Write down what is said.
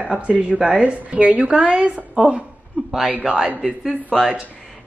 I updated you guys. Here, you guys, oh my god, this is such